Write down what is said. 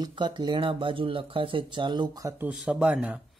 મિલકત લેણા બાજુ લખાશે ચાલુ ખાતું શબાના.